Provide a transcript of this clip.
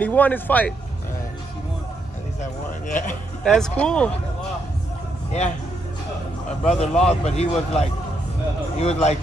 He won his fight. Right. At least I won, yeah. That's cool. Yeah. My brother lost, but he was like